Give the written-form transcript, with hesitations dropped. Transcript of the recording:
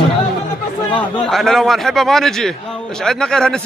احنا لو ما نحبه ما نجي، ايش عندنا غير.